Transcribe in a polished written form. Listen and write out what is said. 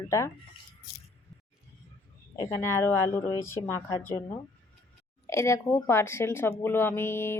এখানে আরও আলু রয়েছে মাখার জন্য। এই দেখো পার্সেল সবগুলো আমি।